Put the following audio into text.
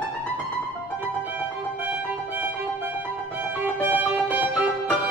(no speech)